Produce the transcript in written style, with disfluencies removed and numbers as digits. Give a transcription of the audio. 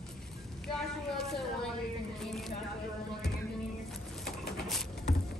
Joshua to one at your convenience. Joshua to one at your convenience.